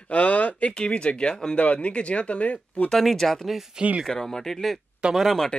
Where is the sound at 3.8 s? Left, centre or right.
Right.